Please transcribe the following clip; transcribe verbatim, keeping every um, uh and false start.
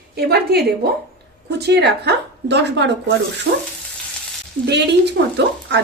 এবার দিয়ে দেব কুচিয়ে রাখা দশ বারো কোয়া রসুন, দেড় ইঞ্চ মতো।